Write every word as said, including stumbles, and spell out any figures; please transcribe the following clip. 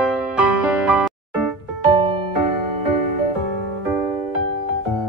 (no speech)